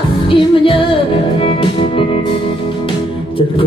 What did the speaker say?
I mnie. Tylko.